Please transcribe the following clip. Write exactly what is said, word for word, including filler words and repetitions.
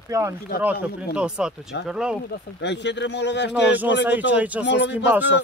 Pe ani roată prin tot satul Cicârlău. Ce trebuie mă lovește? Când au ajuns aici, aici s-au schimbat.